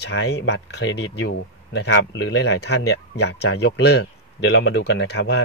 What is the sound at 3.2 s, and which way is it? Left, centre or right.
A man's voice, left.